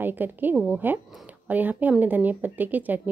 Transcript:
करके वो है। और यहाँ पे हमने धनिया पत्ते की चटनी।